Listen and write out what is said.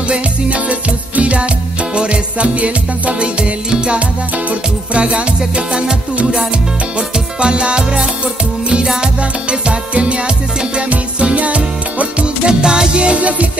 Beso y me hace suspirar, por esa piel tan suave y delicada, por tu fragancia que es tan natural, por tus palabras, por tu mirada, esa que me hace siempre a mí soñar, por tus detalles yo así te